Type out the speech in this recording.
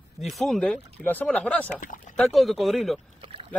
Difunde y lo hacemos las brasas. Taco de cocodrilo.